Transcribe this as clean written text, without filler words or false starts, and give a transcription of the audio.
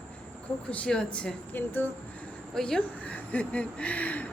খুব খুশি হচ্ছে, কিন্তু ওই যে।